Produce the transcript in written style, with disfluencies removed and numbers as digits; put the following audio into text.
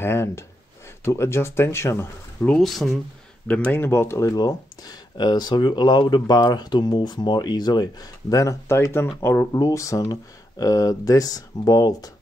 Hand. To adjust tension, loosen the main bolt a little, so you allow the bar to move more easily. Then tighten or loosen this bolt.